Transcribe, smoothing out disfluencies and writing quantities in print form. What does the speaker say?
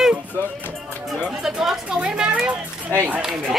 Do the dogs go in, Mario? Hey.